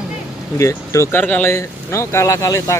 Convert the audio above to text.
Nggih, dokar kalih no kalah kalih.